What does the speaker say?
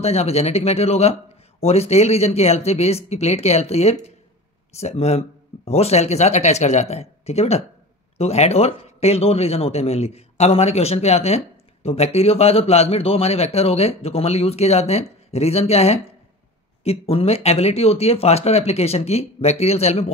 होता है जहाँ पे जेनेटिक मटेरियल होगा, और इस टेल रीजन की हेल्प से, बेस की प्लेट के हेल्प से ये होस्ट सेल के साथ अटैच कर जाता है। ठीक है बेटा, तो हेड और टेल दो रीजन होते हैं मेनली। अब हमारे क्वेश्चन पे आते हैं। तो बैक्टीरियोफाज और प्लाज्मिड दो हमारे वेक्टर हो गए जो कॉमनली यूज किए जाते हैं। रीजन क्या है कि उनमें एबिलिटी होती है फास्टर एप्लीकेशन की बैक्टीरियल सेल में।